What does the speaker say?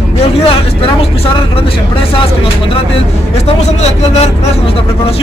Y algún día esperamos pisar grandes empresas que nos contraten. Estamos dando de aquí a hablar gracias a nuestra preparación.